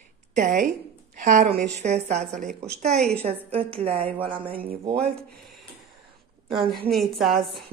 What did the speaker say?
Tej, 3,5%-os tej, és ez 5 lej valamennyi volt. 400.